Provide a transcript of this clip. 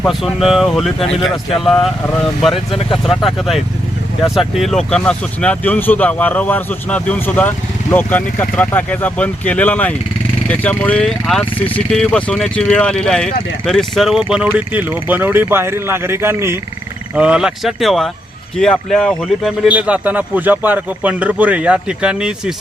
पासून Holy family रस्त्याला बरेच जण कचरा टाकत आहेत. त्यासाठी लोकांना सूचना देऊन सुद्धा, वारंवार सूचना देऊन सुद्धा लोकांनी कचरा टाकायचा बंद केलेला नाही. त्याच्यामुळे आज CCTV बसवण्याची वेळ आलेली आहे. तरी सर्व बनवडीतील व बनवडी बाहेरील नागरिकांनी लक्षात ठेवा की आपल्या होली फॅमिलीला जाताना पूजा पार्क व पंढरपुरे या ठिकाणी.